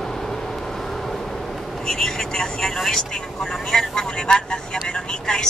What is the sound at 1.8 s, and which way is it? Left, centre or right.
Vehicle, centre.